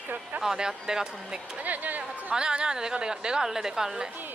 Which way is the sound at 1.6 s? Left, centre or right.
Right.